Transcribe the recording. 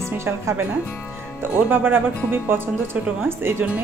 মিশাল খাবে না। তো ওর বাবার আবার খুবই পছন্দ ছোটো মাছ, এই জন্যে।